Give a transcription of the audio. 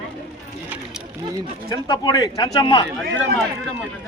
Chintapudi Chenchamma.